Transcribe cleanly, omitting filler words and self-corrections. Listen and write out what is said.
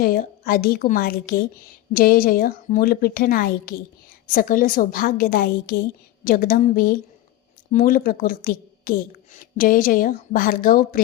जय आदिकुमारिके, जय जय मूलपीठनायिके, सकल सौभाग्यदायिके, जगदंबे मूलप्रकृतिके, जय जय भार्गव.